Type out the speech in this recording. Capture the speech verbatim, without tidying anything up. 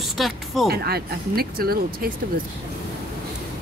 Stacked full. And I, I've nicked a little taste of this.